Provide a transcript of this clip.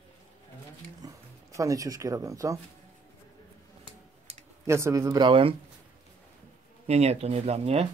Fajne ciuszki robią, co? Ja sobie wybrałem. Nie, nie, to nie dla mnie.